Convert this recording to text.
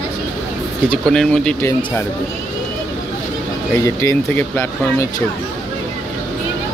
কিছুক্ষণের মধ্যেই ট্রেন ছাড়বে। এই যে ট্রেন থেকে প্ল্যাটফর্মের ছবি।